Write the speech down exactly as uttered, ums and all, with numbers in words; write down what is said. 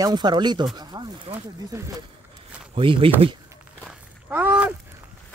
Un farolito. Ajá, entonces dicen que... Oí, oí, oí. ¡Ay!